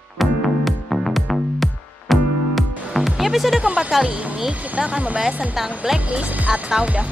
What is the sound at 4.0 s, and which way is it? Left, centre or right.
Speech, centre.